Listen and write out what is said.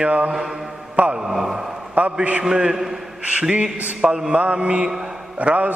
Palm, abyśmy szli z palmami razem.